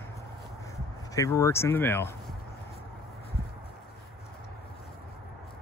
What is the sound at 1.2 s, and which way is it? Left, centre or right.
Speech, centre.